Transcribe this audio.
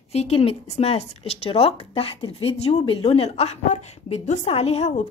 في كلمة اسمها اشتراك تحت الفيديو باللون الأحمر، بتدوس عليها.